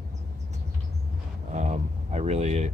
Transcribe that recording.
I really